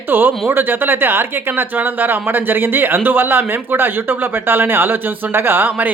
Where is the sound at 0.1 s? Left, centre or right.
Right.